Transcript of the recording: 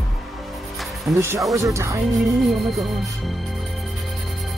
And the showers are tiny, oh my gosh.